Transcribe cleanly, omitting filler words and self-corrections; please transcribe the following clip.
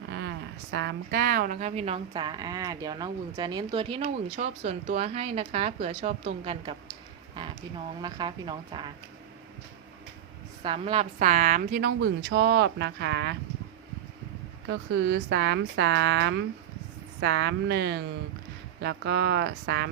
39นะคะพี่น้องจ๋าเดี๋ยวน้องหวึงจะเน้นตัวที่น้องหวึงชอบส่วนตัวให้นะคะเผื่อชอบตรงกันกับ พี่น้องนะคะ พี่น้องจ๋า สำหรับ3ที่น้องบึงชอบนะคะ ก็คือ 3 3 3 1 แล้วก็3